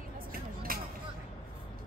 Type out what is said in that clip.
ناس مجموعة.